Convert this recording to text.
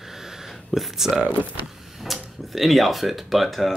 with any outfit, but